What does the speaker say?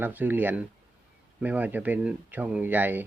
รับซื้อเหรียญ ไม่ว่าจะเป็นช่องใหญ่